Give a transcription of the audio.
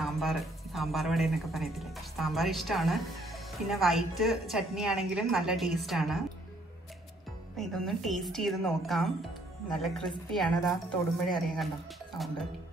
സാമ്പാർ വട എന്നൊക്കെ പറയത്തില്ലേ, സാമ്പാർ ഇഷ്ടമാണ്. പിന്നെ വൈറ്റ് ചട്നി ആണെങ്കിലും നല്ല ടേസ്റ്റാണ്. അപ്പം ഇതൊന്ന് ടേസ്റ്റ് ചെയ്ത് നോക്കാം. നല്ല ക്രിസ്പിയാണ്. അതാ തൊടുമ്പോഴേ അറിയാം കണ്ടോ സൗണ്ട്.